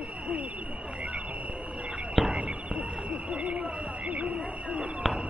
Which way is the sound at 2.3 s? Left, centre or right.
Right.